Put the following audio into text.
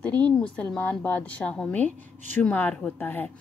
तरीन मुसलमान बादशाहों में शुमार होता है।